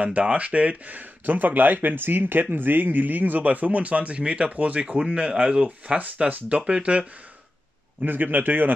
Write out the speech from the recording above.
Darstellt. Zum Vergleich, Benzinkettensägen, die liegen so bei 25 Meter pro Sekunde, also fast das Doppelte. Und es gibt natürlich auch noch